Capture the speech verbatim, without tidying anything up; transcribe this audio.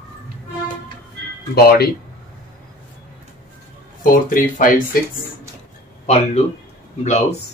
Body four three five six, pallu, blouse.